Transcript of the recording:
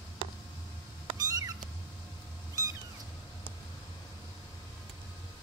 (no speech)